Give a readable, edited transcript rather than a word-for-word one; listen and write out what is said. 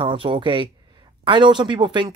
Console, okay? I know some people think